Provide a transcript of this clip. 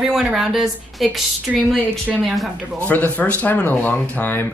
Everyone around us extremely, extremely uncomfortable. For the first time in a long time,